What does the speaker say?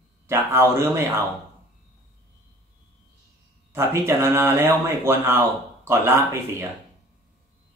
จะเอาหรือไม่เอา ถ้าพิจารณาแล้วไม่ควรเอาก็ละไปเสีย